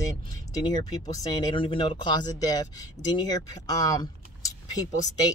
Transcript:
Then you hear people saying they don't even know the cause of death. Then you hear people state.